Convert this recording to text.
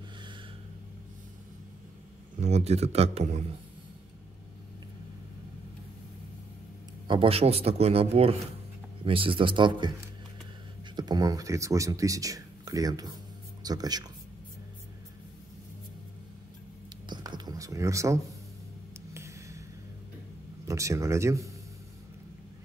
Ну вот где-то так, по-моему. Обошелся такой набор вместе с доставкой. Что-то, по-моему, в 38 тысяч клиенту, заказчику. Так, вот у нас универсал. 0701.